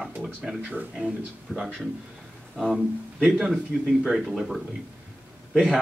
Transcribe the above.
Capital expenditure and its production. They've done a few things very deliberately. They